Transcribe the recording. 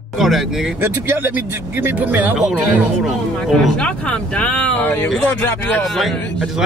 All that, nigga. Y'all let me give me put me out. Hold on. Oh my gosh, y'all calm down. All right, yeah, we gonna drop you off. I just.